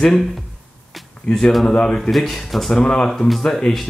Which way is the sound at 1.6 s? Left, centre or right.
Left.